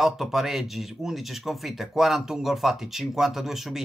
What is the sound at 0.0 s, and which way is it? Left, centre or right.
Speech, centre.